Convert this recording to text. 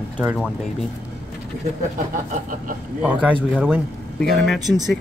Third one, baby. Oh, guys, we got to win. We got a match in 6.